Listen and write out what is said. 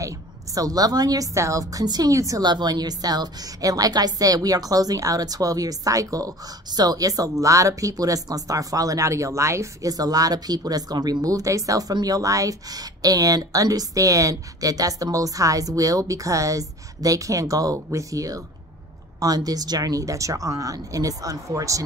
So love on yourself, continue to love on yourself. And like I said, we are closing out a 12-year cycle. So it's a lot of people that's going to start falling out of your life. It's a lot of people that's going to remove themselves from your life, and understand that that's the Most High's will, because they can't go with you on this journey that you're on. And it's unfortunate.